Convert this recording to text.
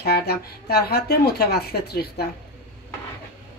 کردم، در حد متوسط ریختم.